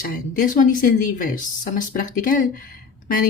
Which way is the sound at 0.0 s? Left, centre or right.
Left.